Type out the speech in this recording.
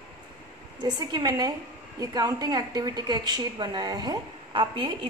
जैसे कि मैंने ये काउंटिंग एक्टिविटी का एक शीट बनाया है, आप ये।